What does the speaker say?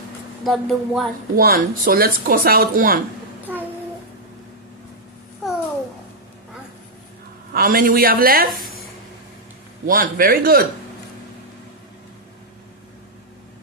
Number 1. 1. So let's cross out 1. Oh. How many we have left? 1. Very good.